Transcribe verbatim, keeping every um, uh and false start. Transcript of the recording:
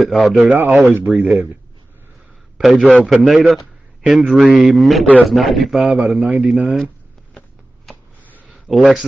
Oh, dude, I always breathe heavy. Pedro Pineda, Hendry Mendez, ninety-five out of ninety-nine. Alexis.